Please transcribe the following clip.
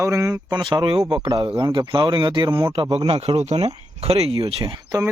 Flowering પણ સારું એવું પકડાવે, કારણ કે ફ્લાવરિંગ અત્યારે મોટા ભાગના ખેડૂતોને ખરી ગયું છે. તો.